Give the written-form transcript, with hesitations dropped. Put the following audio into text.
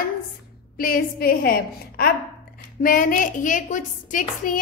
Place पे है। अब मैंने ये कुछ स्टिक्स लिए।